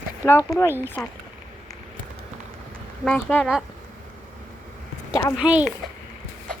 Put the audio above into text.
รอกูด้วยอีสัตว์ มาได้แล้ว จะเอาให้